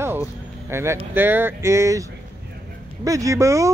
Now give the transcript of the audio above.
And that there is Bidgee Boo.